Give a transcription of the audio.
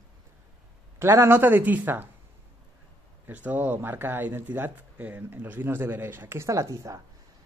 Clara nota de tiza. Esto marca identidad en los vinos de Beresh. Aquí está la tiza.